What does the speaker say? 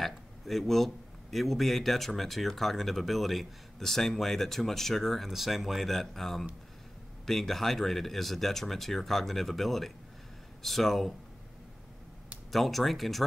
It will be a detriment to your cognitive ability, the same way that too much sugar and the same way that being dehydrated is a detriment to your cognitive ability. So don't drink and track.